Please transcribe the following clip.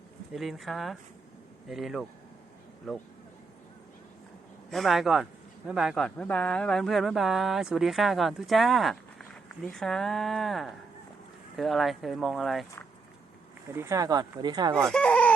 เอลินคะ เอลินลูก ลูก บ๊ายบายก่อนบ๊ายบายก่อนบ๊ายบายบ๊ายบายเพื่อนๆบ๊ายบายสวัสดีค่ะก่อนทุจ้า สวัสดีค่ะ เธออะไรเธอมองอะไร สวัสดีค่ะก่อนสวัสดีค่ะก่อน